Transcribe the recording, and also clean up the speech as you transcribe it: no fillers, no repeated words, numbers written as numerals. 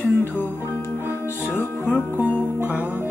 도 쓱 훑고.